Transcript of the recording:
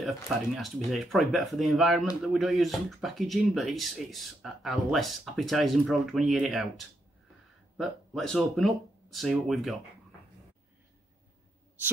Of padding, it has to be said. It's probably better for the environment that we don't use as much packaging, but it's a less appetising product when you get it out. But let's open up, see what we've got.